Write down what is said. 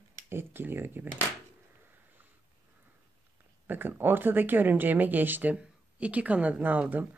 etkiliyor gibi. Bakın ortadaki örümceğime geçtim. İki kanadını aldım.